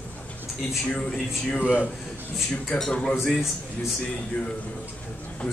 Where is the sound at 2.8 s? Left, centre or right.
Centre.